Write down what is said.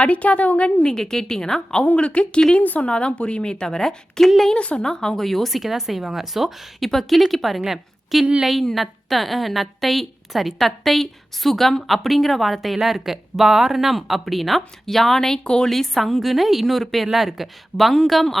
படிக்காதவங்கன்னு நீங்கள் கேட்டிங்கன்னா அவங்களுக்கு கிளின்னு சொன்னால் தான் புரியுமே தவிர கிள்ளைன்னு சொன்னால் அவங்க யோசிக்க தான் செய்வாங்க. ஸோ இப்போ கிளிக்கு பாருங்களேன், கிள்ளை, நத்தை, சாரி தத்தை, சுகம் அப்படிங்கிற வார்த்தையெல்லாம் இருக்குது. வாரணம் அப்படின்னா யானை, கோழி, சங்குன்னு இன்னொரு பேர்லாம் இருக்குது. வங்கம்.